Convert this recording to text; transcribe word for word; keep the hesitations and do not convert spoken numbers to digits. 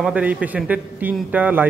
আমাদের এই পেশেন্টের তিনটা লাইভ।